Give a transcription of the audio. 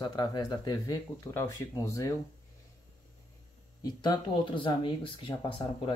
Através da TV Cultural Chico Museu e tanto outros amigos que já passaram por